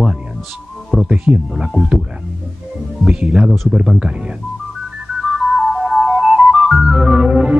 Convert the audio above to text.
Allianz, protegiendo la cultura. Vigilado Superbancaria.